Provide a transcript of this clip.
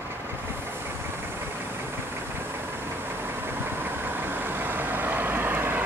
(no speech)